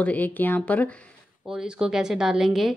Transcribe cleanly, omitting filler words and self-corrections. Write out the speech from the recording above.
और एक यहाँ पर। और इसको कैसे डालेंगे?